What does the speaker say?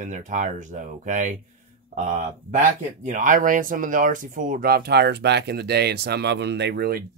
In their tires though, okay? Back at, you know, I ran some of the RC four-wheel drive tires back in the day, and some of them, they really